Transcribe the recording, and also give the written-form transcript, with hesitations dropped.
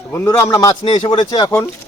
বন্ধুরা, আমরা মাছ নিয়ে এসে পড়েছি এখন।